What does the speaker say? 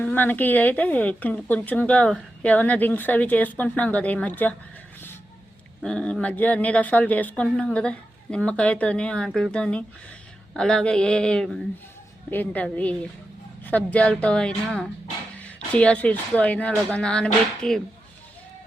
మనకి ఇదైతే కొంచెంగా ఏమన్నా డ్రింక్స్ అవి చేసుకుంటున్నాం కదా ఈ మధ్య అన్ని రసాలు చేసుకుంటున్నాం కదా, నిమ్మకాయతోని వాటితోని, అలాగే ఏంటవి సబ్జాలతో అయినా చియా సీడ్స్తో అయినా అలాగ నానబెట్టి.